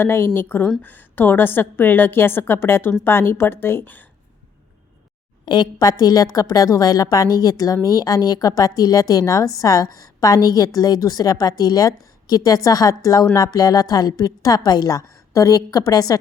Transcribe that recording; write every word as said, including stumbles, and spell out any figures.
नाही निखरून, थोडंसं पिळलं की असं कपड्यातून पाणी पडतंय. एक पातेल्यात कपड्या धुवायला पाणी घेतलं मी आणि एका पातेल्यात आहे ना सा पाणी घेतलं आहे दुसऱ्या पातेल्यात की त्याचा हात लावून आपल्याला थालीपीठ थापायला. तर एक कपड्यासाठी.